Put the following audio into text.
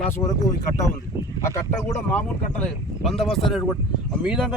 Class వరకు ఈ కట్ట ఉంది. ఆ కట్ట కూడా మామూలు కట్టలేదు, బందోబస్తు అనేది కూడా. మీదంగా.